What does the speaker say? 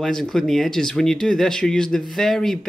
Lens, including the edges. When you do this, you're using the very